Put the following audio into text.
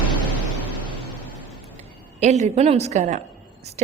ಎಲ್ರಿಗೂ ನಮಸ್ಕಾರ.